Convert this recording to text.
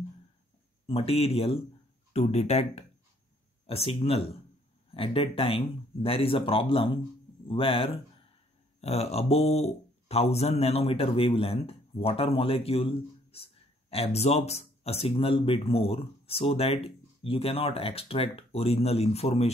Material to detect a signal, at that time there is a problem where above 1000 nanometer wavelength water molecule absorbs a signal bit more, so that you cannot extract original information.